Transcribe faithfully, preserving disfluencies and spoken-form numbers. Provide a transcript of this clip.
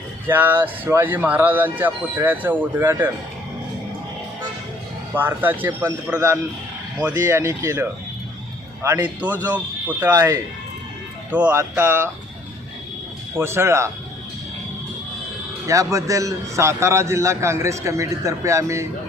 ज्या शिवाजी महाराजांच्या पुतळ्याचं उद्घाटन भारताचे पंतप्रधान मोदी यांनी केलं आणि तो जो पुतळा आहे तो आता कोसळला, याबद्दल सातारा जिल्हा काँग्रेस कमिटीतर्फे आम्ही.